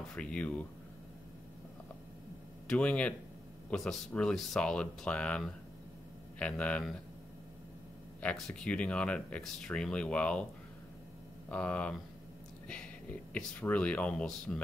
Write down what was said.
For you, doing it with a really solid plan and then executing on it extremely well, it's really almost